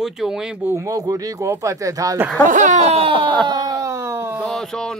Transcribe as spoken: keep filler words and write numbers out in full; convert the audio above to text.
चुंगी बुमो खुरी को पते थाल। दो सौ।